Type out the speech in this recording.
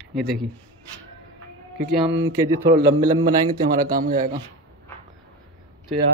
ये देखिए, क्योंकि हम केजी थोड़ा लंबे लंबे बनाएंगे तो हमारा काम हो जाएगा। तो यार।